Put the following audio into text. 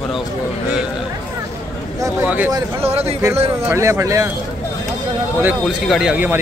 भरा हुआ है। वो आगे फिर फड़ लिया। वो देख पुलिस की गाड़ी आ गई हमारी।